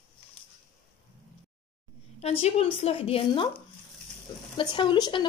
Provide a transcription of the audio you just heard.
غنجيبوا المصلوح ديالنا، ما تحاولوش.